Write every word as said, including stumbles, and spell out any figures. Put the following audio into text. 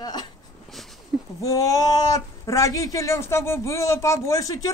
Вот, родителям, чтобы было побольше.